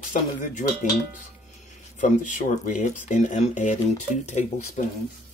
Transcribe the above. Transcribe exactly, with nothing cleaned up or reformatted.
Some of the drippings from the short ribs, and I'm adding two tablespoons.